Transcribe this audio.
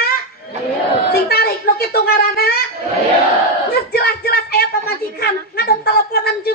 Sing tarik nu kitu ngaranna? Geus jelas-jelas aya pamajikan ngadon teleponan jeung.